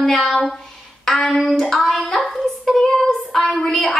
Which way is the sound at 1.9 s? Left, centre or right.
Centre.